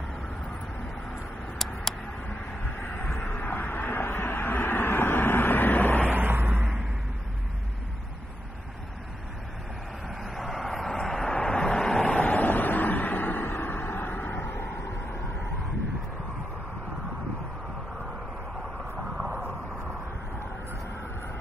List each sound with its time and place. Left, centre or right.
3.3 s vehicle: left
6.0 s vehicle: right
10.0 s vehicle: centre
12.2 s vehicle: left
18.9 s a sound: centre